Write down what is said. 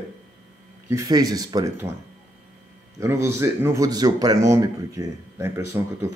Que fez esse panetone. Eu não vou dizer o prenome, porque dá a impressão que eu estou